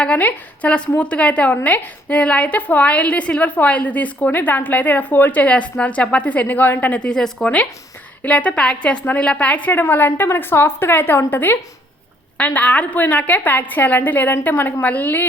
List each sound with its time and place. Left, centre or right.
0.0 s a woman's voice: centre